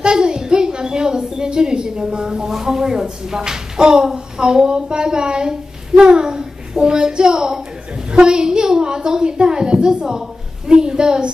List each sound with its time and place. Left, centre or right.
0.0 s a woman's voice: right